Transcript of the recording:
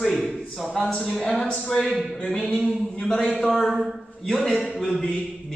So cancel yung mm squared, remaining numerator unit will be